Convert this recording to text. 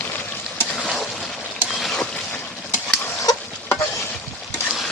(no speech)